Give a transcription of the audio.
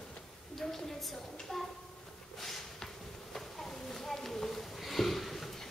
Donc ils ne sauront pas. Allez, allez.